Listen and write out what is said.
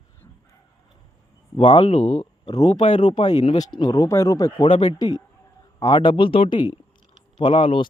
వాళ్ళు రూపాయి రూపాయి ఇన్వెస్ట్, రూపాయి రూపాయి కూడబెట్టి ఆ డబ్బులతోటి పొలాలు.